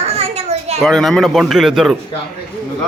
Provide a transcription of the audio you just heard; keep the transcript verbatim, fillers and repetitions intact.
వాడికి నమ్మిన బంట్లు ఇద్దరు.